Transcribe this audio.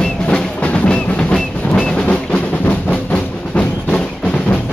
(no speech)